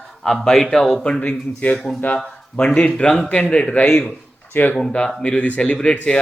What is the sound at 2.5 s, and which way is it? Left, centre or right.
A man's voice, left.